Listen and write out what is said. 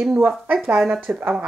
Nur ein kleiner Tipp am Rand.